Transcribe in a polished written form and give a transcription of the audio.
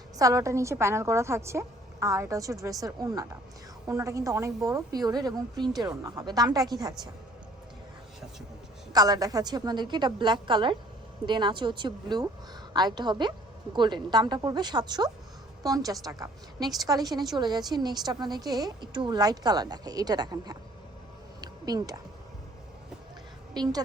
সালোয়ারটা নিচে প্যানেল করা থাকছে। আর এটা হচ্ছে ড্রেসের ওড়নাটা। ওড়নাটা কিন্তু অনেক বড়, পিওরের এবং প্রিন্টের ওড়না হবে। দামটা একই থাকছে। 750। কালার দেখাচ্ছি আপনাদেরকে, এটা ব্ল্যাক কালার, দেন আছে হচ্ছে ব্লু, আর একটা হবে গোল্ডেন। দামটা পড়বে 750 টাকা। নেক্সট কালেকশনে চলে যাচ্ছি। নেক্সট আপনাদেরকে একটু লাইট কালার দেখাই। এটা দেখেন, হ্যাঁ, পিঙ্কটা। পিঙ্কটা।